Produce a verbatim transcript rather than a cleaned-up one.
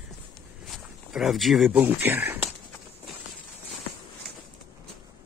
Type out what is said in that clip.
Prawdziwy bunkier.